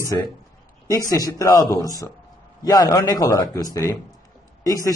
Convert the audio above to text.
X eşittir A doğrusu. Yani örnek olarak göstereyim. X